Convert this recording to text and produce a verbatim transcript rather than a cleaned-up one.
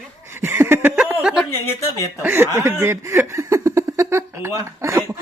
โอ้คนอย่างนี้ตะเบ็ดตะหวะ เบ็ด มึงว่าไป